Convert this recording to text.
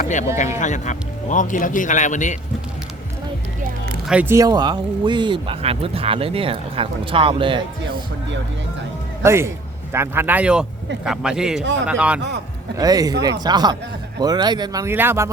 เนี่ยโปรแกรมกินข้าวยังครับอ๋อกินแล้วกินอะไรวันนี้ ไข่เจียวเหรออุ้ยอาหารพื้นฐานเลยเนี่ยอาหารของชอบเลย ได้เจียวคนเดียวที่ได้ใจ เฮ้ย จานพันได้อยู่ กลับมาที่ตาออน เฮ้ย เด็กชอบบอกเลยเป็นบางนี้แล้วบาง